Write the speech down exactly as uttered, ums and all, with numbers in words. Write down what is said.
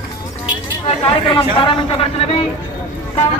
కార్యక్రమం ప్రారంభించబడుతున్నది.